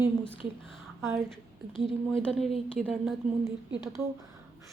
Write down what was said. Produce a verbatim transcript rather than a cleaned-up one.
মুশকিল। আর গিরি ময়দানের এই কেদারনাথ মন্দির, এটা তো।